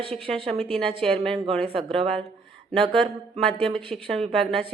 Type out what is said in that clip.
શિક્ષણ સમિતિના ચેરમેન ગણેશ અગ્રવાલ, નગર માધ્યમિક શિક્ષણ વિભાગના.